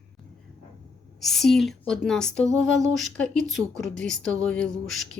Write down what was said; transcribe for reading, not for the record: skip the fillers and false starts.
Сіль 1 столова ложка і цукру 2 столові ложки.